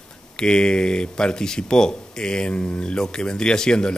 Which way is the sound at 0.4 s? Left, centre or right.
Centre.